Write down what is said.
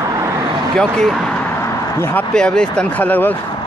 क्योंकि यहाँ पे एवरेज तनख्वाह लगभग।